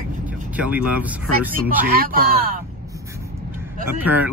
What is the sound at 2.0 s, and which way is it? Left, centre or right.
Speech, right.